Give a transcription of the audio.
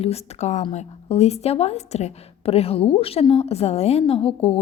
Пелюстками. Листя в айстри приглушено зеленого кольору.